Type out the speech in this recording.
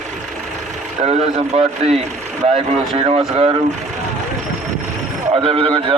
Telugu Desam party నాయకులు శ్రీనివాస్ గారు, అదేవిధంగా.